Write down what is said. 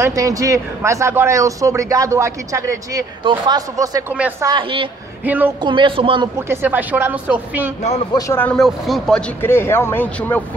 Entendi, mas agora eu sou obrigado aqui te agredir. Eu faço você começar a rir. Rir no começo, mano, porque você vai chorar no seu fim. Não, não vou chorar no meu fim, pode crer, realmente, o meu fim.